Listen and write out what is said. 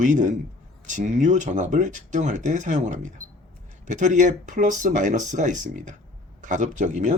V는 직류 전압을 측정할 때 사용을 합니다. 배터리에 플러스 마이너스가 있습니다. 가급적이면